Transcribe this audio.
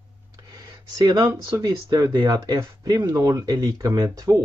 Sedan så visste jag ju det att f'0 är lika med 2.